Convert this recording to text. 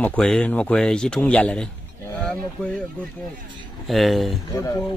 Makuei, Makuei cï tuŋ jal arë. Makuei agör puɔ̈u. Agör puɔ̈u.